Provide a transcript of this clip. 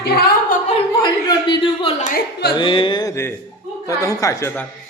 કે હા, પપ્પાને પાણી દોઢ દીધું બોલાય. અરે રે, તો હું ખાશો તાર?